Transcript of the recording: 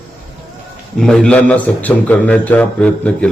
महिलांना सक्षम करण्याचा प्रयत्न केला.